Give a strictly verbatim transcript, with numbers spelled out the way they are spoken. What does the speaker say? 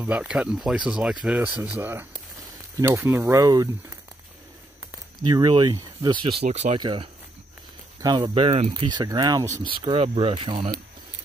About cutting places like this is, uh, you know, from the road, you really, this just looks like a kind of a barren piece of ground with some scrub brush on it.